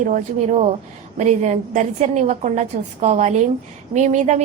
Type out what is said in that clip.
ఈరోజు మీరు మరి దరిచరనివ్వకుండా చూసుకోవాలి. మీ మీద.